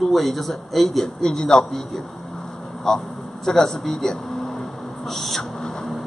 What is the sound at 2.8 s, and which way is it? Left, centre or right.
Vehicle, centre.